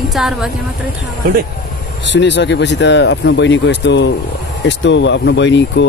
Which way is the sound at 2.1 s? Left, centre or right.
Left.